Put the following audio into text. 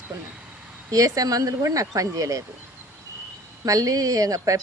వేసే మందులు కూడా నాకు పని చేయలేదు. మళ్ళీ.